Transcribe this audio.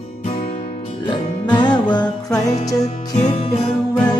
และแม้ว่าใครจะคิดอย่างไร